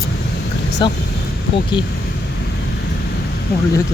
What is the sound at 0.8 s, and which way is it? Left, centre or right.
Speech, centre.